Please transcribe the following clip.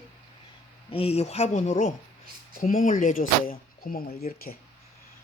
이 화분으로 구멍을 내줬어요. 구멍을 이렇게.